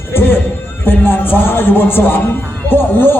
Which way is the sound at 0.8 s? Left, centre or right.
Left.